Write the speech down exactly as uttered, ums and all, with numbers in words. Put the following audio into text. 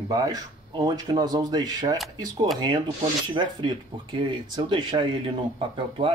Embaixo, onde que nós vamos deixar escorrendo quando estiver frito, porque se eu deixar ele num papel toalha,